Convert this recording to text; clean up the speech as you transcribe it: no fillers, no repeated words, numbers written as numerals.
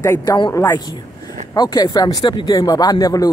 They don't like you. Okay, family, step your game up. I never lose.